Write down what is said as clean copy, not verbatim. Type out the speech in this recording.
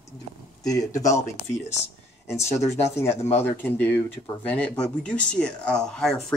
the developing fetus. And so there's nothing that the mother can do to prevent it, but we do see a higher frequency.